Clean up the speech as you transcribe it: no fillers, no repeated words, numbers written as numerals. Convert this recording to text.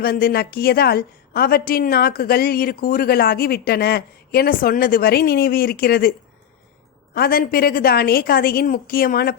வந்து நக்கியதால் அவற்றின் நாக்குகள் இரு கூறுகளாகி விட்டன என சொன்னது வரை நினைவு இருக்கிறது. அதன் பிறகுதானே கதையின் முக்கியமான.